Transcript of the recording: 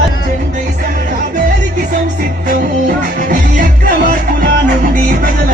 జెండై సమరభేరికి సంసిద్ధం. ఈ అక్రమార్కుల నుండి ప్రజల.